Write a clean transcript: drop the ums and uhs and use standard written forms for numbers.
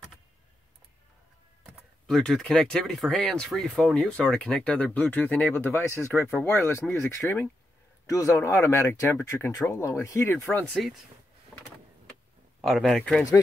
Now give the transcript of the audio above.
Bluetooth connectivity for hands-free phone use or to connect other Bluetooth-enabled devices, great for wireless music streaming. Dual zone automatic temperature control along with heated front seats. Automatic transmission.